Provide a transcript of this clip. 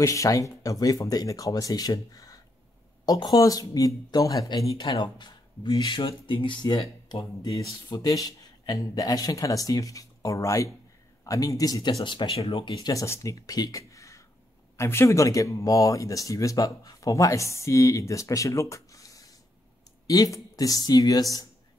Shying away from that in the conversation. Of course, we don't have any kind of visual things yet from this footage, and the action kind of seems alright. I mean, this is just a special look, it's just a sneak peek. I'm sure we're gonna get more in the series, but from what I see in the special look, if this series